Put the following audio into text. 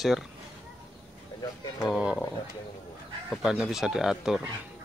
Oh, bebannya bisa diatur.